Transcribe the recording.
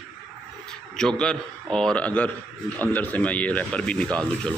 Joker. और अगर अंदर से मैं ये रैपर भी निकाल दूँ, चलो।